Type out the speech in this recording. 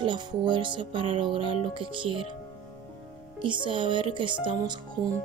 La fuerza para lograr lo que quiera y saber que estamos juntos.